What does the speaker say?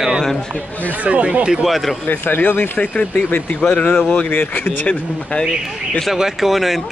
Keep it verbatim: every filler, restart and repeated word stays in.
Weón. mil seiscientos veinticuatro. Le salió mil seiscientos veinticuatro, no lo puedo creer, concha de tu madre. Esa weá es como noventa.